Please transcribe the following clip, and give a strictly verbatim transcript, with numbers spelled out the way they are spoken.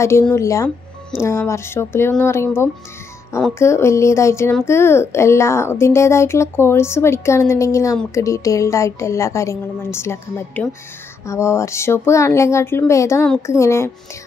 കാര്യമൊന്നുമില്ല. വർക്ക്ഷോപ്പിൽ എന്ന് പറയുമ്പം നമുക്ക് വലിയതായിട്ട് നമുക്ക് എല്ലാ ഇതിന്റേതായിട്ടുള്ള കോഴ്സ് പഠിക്കുകയാണെന്നുണ്ടെങ്കിൽ നമുക്ക് ഡീറ്റെയിൽഡായിട്ട് എല്ലാ കാര്യങ്ങളും മനസ്സിലാക്കാൻ പറ്റും. അപ്പോൾ വർക്ക്ഷോപ്പ് കാണുന്നതിനെക്കാട്ടിലും ഭേദം നമുക്കിങ്ങനെ.